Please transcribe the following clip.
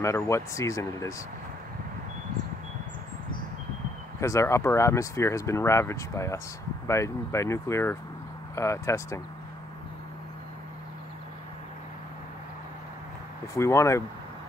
Matter what season it is. Because our upper atmosphere has been ravaged by us, by nuclear testing. If we want to